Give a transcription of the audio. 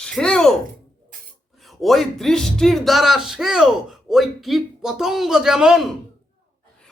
সেও ওই দৃষ্টির দ্বারা সেও ওই কীট পতঙ্গ যেমন।